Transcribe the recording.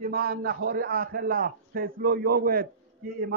امام نحور آخر لا فیصلو یو گوید کہ۔